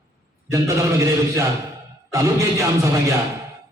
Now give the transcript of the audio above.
जनता दरबार घेण्यापेक्षा तालुक्याची आमसभा घ्या.